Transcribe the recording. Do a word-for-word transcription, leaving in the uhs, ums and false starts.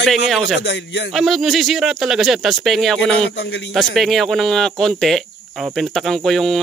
Pengi ako, sir. Dahil yan. Ay, masisira talaga, sir. Tapos pengi ako ng Kailangan tanggalin yan. tapos pengi ako ng uh, konti. Oh, pinatakan ko yung.